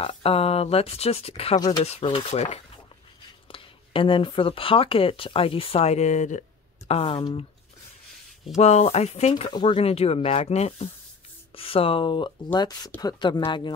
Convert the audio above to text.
Let's just cover this really quick. And then for the pocket, I decided, well, I think we're going to do a magnet. So let's put the magnet.